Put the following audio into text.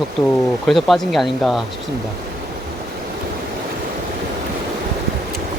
또 그래서 빠진 게 아닌가 싶습니다.